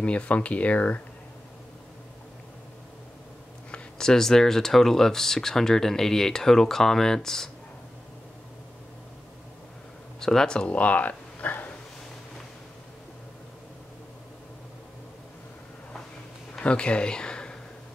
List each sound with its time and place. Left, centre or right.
0.0 s speech: left
4.0 s speech: centre
10.2 s speech: centre
10.7 s a sound: left
16.5 s speech: left